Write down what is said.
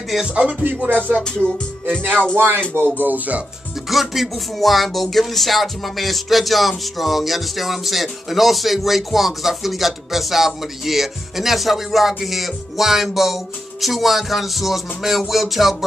There's other people that's up too, and now Winebow goes up. The good people from Winebow, giving a shout out to my man Stretch Armstrong, you understand what I'm saying? And also Raekwon, because I feel he got the best album of the year. And that's how we rock it here. Winebow, True Wine Connoisseurs, my man Will Tell.